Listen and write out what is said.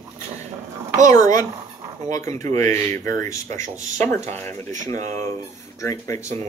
Hello, everyone, and welcome to a very special summertime edition of Drink Mixing.